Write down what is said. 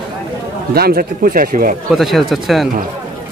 দাম চাচ্ছে 85 বাপ। 85,000 চাচ্ছেন? হ্যাঁ।